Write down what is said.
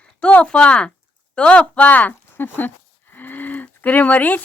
Тофа! Тофа! Скажи, Марічка.